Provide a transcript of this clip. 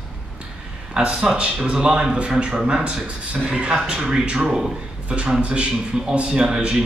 As such, it was a line the French Romantics simply had to redraw if the transition from Ancien Régime